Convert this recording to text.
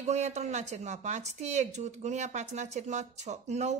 ગુણ્યા 3ના છેદમાં 5થી એક જૂથ ગુણ્યા 5ના છેદમાં 6 9.